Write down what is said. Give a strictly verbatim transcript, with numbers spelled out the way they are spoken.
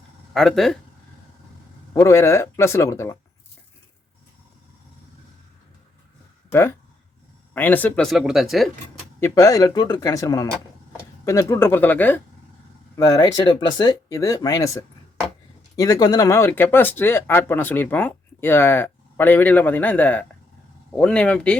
அடுத்து ஒரு ஒயரை ப்ளஸில் கொடுத்துடலாம். இப்போ மைனஸு ப்ளஸில் கொடுத்தாச்சு. இப்போ இதில் டூட்டருக்கு கனெக்ஷன் பண்ணணும். இப்போ இந்த டூட்டர் பொறுத்தளவுக்கு இந்த right side plus, இது மைனஸு. இதுக்கு வந்து நம்ம ஒரு கெப்பாசிட்டி ஆட் பண்ண சொல்லியிருப்போம். இதை பழைய வீடியோவில் பார்த்தீங்கன்னா இந்த ஒன் எம்எம்டி.